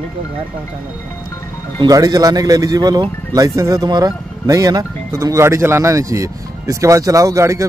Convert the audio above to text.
को घर पहुंचाना था। तुम गाड़ी चलाने के लिए एलिजिबल हो? लाइसेंस है तुम्हारा? नहीं है ना, तो तुमको गाड़ी चलाना नहीं चाहिए। इसके बाद चलाओ गाड़ी।